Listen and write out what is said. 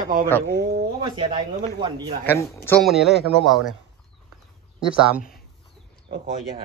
เอาไป ครับ โอ้ มาเสียดายเงินมันอ้วนดีหลาย คันส่งมื้อนี้เลย คันผมเอาเนี่ย 23 โอ้ ขออย่า